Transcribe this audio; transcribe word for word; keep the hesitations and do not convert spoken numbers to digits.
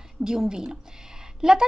di un vino. La